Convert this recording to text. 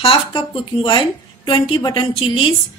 Half cup cooking oil, 20 button chilies,